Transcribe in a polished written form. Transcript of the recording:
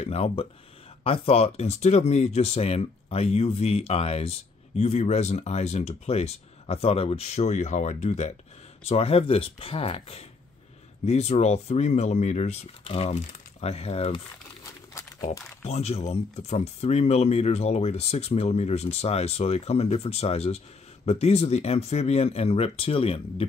Now, but I thought instead of me just saying I UV eyes, UV resin eyes into place, I thought I would show you how I do that. So I have this pack. These are all 3 millimeters. I have a bunch of them from 3 millimeters all the way to 6 millimeters in size. So they come in different sizes. But these are the amphibian and reptilian.